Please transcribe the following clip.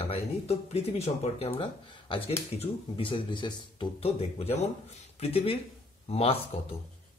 জানাইনি। তো পৃথিবী সম্পর্কে আমরা আজকে কিছু বিশেষ বিশেষ তথ্য দেখব। যেমন পৃথিবীর মাস কত?